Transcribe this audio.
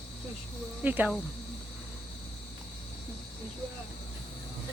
Joshua. Ikaw. Joshua.